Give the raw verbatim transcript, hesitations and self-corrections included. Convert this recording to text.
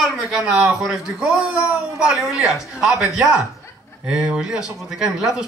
Βάλουμε κανένα χορευτικό, θα βάλει ο Ηλίας. Α, παιδιά, ε, ο Ηλίας όποτε κάνει λάθος.